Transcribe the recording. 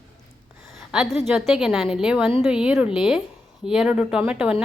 ಅದ್ರ ಜೊತೆಗೆ ನಾನಿಲ್ಲಿ ಒಂದು ಈರುಳ್ಳಿ, 2 ಟೊಮೆಟೊವನ್ನು.